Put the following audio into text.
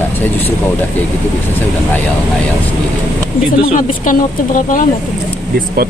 Saya justru kalau udah kayak gitu biasanya saya udah ngayal-ngayal sendiri. Bisa menghabiskan waktu berapa lama tuh? Di spot.